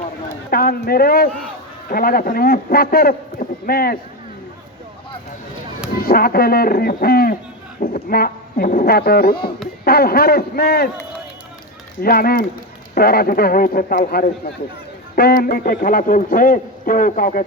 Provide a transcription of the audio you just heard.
টান মেরেও খেলা যাচ্ছে না। ইফাতের স্ম্যাশ, সাজেলের রিসিভ, ইফাতের তালহার স্ম্যাশ, ইয়ামিন পরাজিত হয়েছে তালহার স্ম্যাশে। 10-8-এ খেলা চলছে, কেউ কাউকে।